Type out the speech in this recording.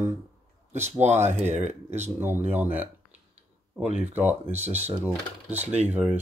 This wire here, it isn't normally on it. All you've got is this lever.